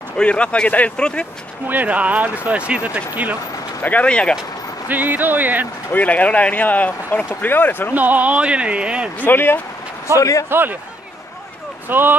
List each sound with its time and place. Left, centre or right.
0.2 s speech: centre
1.7 s speech: right
3.8 s speech: left
4.8 s speech: right
5.9 s speech: left
7.9 s speech: right
9.2 s speech: left
10.1 s a man's voice: left
10.5 s speech: right
11.9 s speech: right